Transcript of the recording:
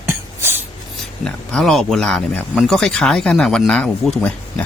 นะพระหล่อโบราณเนี่ยครับมันก็คล้ายๆกันนะวันนะผมพูดถูกไหมนะ